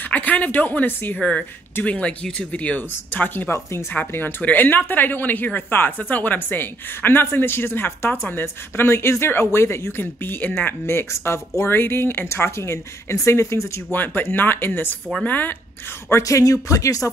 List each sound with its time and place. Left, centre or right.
0.0 s speech: left
13.9 s speech: left
16.1 s speech: left